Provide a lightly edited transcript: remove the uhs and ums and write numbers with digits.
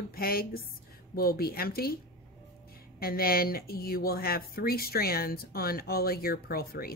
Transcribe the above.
Pegs will be empty, and then you will have 3 strands on all of your Purl 3.